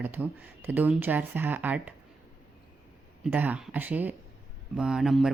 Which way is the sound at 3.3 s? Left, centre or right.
Centre.